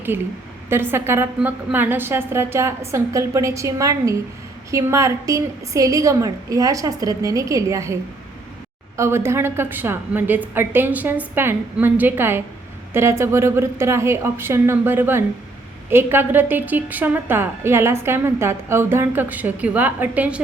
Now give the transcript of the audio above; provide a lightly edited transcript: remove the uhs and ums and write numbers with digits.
केली? तर सकारात्मक मानसशास्त्राच्या संकल्पनेची मांडणी ही मार्टिन सेलिगमन ह्या शास्त्रज्ञांनी केली आहे. अवधान कक्षा म्हणजेच अटेन्शन स्पॅन म्हणजे काय? तर याचं बरोबर उत्तर आहे ऑप्शन नंबर 1, एकाग्रतेची क्षमता. यालाच काय म्हणतात? अवधान कक्ष किंवा अटेन्शन.